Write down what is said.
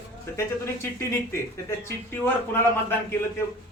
तर त्याच्यातून एक चिठ्ठी निघते, तर त्या चिठ्ठीवर कुणाला मतदान केलं ते.